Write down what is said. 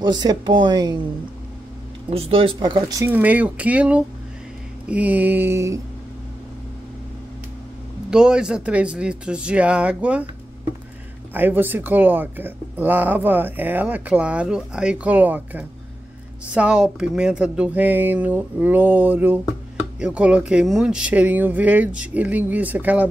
Você põe os dois pacotinhos, meio quilo e 2 a 3 litros de água. Aí você coloca, lava ela, claro, aí coloca sal, pimenta do reino, louro. Eu coloquei muito cheirinho verde e linguiça calabresa.